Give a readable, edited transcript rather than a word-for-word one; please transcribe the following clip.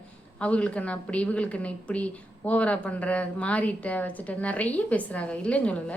அவங்களுக்கு என்ன அப்படி, இவங்களுக்கு என்ன இப்படி, ஓவராக பண்ணுற, மாறிட்ட, வச்சுட்ட, நிறைய பேசுகிறாங்க. இல்லைன்னு சொல்லலை.